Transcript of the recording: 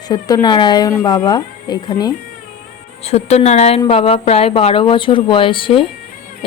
সত্যনারায়ণ বাবা এখানে। সত্যনারায়ণ বাবা প্রায় 12 বছর বয়সে।